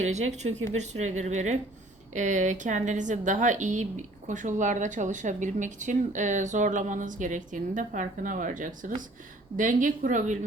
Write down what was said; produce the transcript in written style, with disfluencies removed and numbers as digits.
Gelecek. Çünkü bir süredir beri kendinizi daha iyi koşullarda çalışabilmek için zorlamanız gerektiğini de farkına varacaksınız. Denge kurabilmek.